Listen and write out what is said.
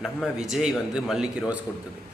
நம்ம விஜய் வந்து மல்லிக்கு ரோஸ் கொடுத்தது.